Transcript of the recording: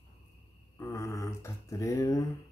Reka turebe.